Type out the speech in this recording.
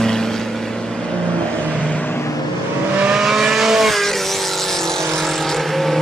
(no speech)